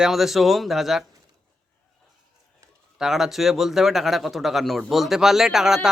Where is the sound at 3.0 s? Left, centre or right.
Centre.